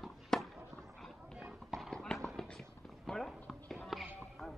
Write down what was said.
¿Fuera?